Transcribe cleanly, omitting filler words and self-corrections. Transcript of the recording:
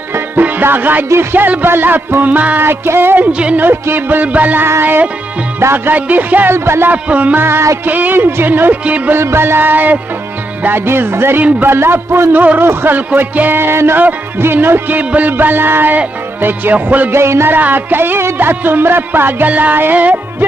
دا غادي خیال بلا په ما کې نجونو کې بلبلای، دا غادي خیال بلا په ما کې نجونو کې بلبلای، دا دې زرین بلا په نورو خلکو کې نو جنو کې بلبلای، ته چې خولګۍ نه راکوې دا څومره پاګلای.